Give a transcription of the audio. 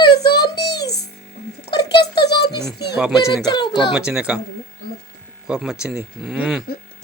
Zombies కొరికేస్తా zombies. కోపం వచ్చింది ఇంకా, కోపం వచ్చింది ఇంకా, కోపం వచ్చింది.